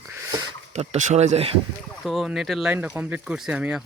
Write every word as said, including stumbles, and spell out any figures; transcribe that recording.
তারটা সরাই যায়। তো নেটের লাইনটা কমপ্লিট করছি আমি এখন।